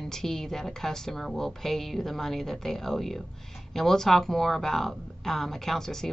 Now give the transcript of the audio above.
That a customer will pay you the money that they owe you. And we'll talk more about accounts receivable.